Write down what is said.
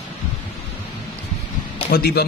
O di ba?